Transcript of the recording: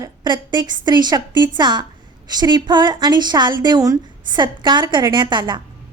प्रत्येक स्त्री शक्तीचा श्रीफळ आणि शाल देऊन सत्कार करण्यात आला.